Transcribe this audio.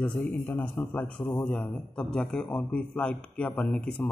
जैसे ही international flight शुरू हो जाएगा तब जाके और भी फ्लाइट क्या बढ़ने की संभावना।